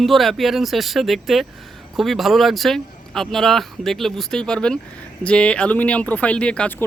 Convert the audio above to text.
সুন্দর অ্যাপিয়ারেন্স এসছে, দেখতে খুবই ভালো লাগছে। আপনারা দেখলে বুঝতেই পারবেন যে অ্যালুমিনিয়াম প্রোফাইল দিয়ে কাজ।